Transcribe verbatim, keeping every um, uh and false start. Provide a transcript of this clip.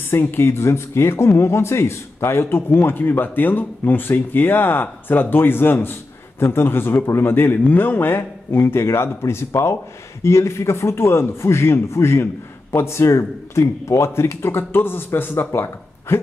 cem Q e duzentos Q é comum acontecer isso, tá? Eu tô com um aqui me batendo num cem Q há, sei lá, dois anos, tentando resolver o problema dele. Não é o integrado principal e ele fica flutuando, fugindo, fugindo. Pode ser trimpó, teria que trocar todas as peças da placa.